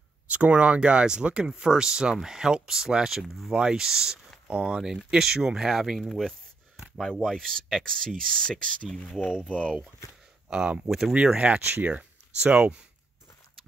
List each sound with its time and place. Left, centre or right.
0.3 s speech: right
4.5 s speech: right
4.8 s speech: centre
6.0 s speech: centre; by 9.8 s left
10.5 s speech: centre
10.9 s speech: centre
11.3 s speech: right